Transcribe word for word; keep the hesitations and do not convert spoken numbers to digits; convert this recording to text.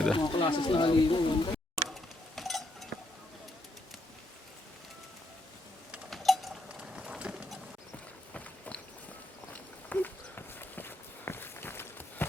Mga classes na halimaw. Ano?